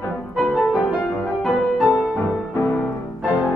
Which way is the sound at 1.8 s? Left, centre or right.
Centre.